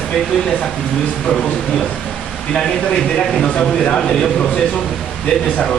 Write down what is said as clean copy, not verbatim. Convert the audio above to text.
Respeto y las actitudes propositivas. Finalmente reitera que no se ha vulnerado el debido proceso del desarrollo.